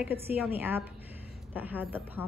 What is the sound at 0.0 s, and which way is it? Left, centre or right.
A woman's voice, centre.